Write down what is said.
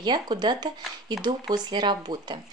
Я куда-то иду после работы.